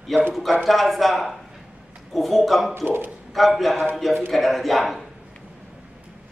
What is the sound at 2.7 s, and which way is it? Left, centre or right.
Speech, right.